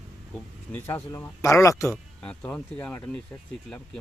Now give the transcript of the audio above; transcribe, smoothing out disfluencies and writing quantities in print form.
খুব নেশা ছিল আমার। ভালো লাগতো। হ্যাঁ, তখন থেকে আমার একটা নেশা শিখলাম কি।